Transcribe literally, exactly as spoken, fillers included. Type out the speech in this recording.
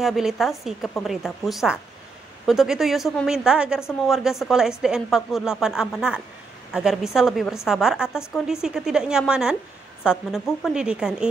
Rehabilitasi ke pemerintah pusat. Untuk itu Yusuf meminta agar semua warga sekolah S D N empat puluh delapan Ampenan agar bisa lebih bersabar atas kondisi ketidaknyamanan saat menempuh pendidikan ini.